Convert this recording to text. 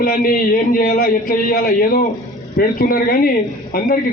ఏం చేయాలా, ఎట్లా చేయాలా ఏదో పెడుతున్నారు. కానీ అందరికీ.